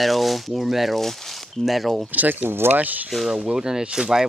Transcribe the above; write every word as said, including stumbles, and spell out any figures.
Metal, more metal, metal. It's like Rust or a wilderness survival.